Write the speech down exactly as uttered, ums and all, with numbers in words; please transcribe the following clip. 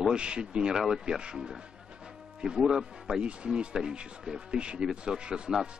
Площадь генерала Першинга. Фигура поистине историческая. В тысяча девятьсот шестнадцатом.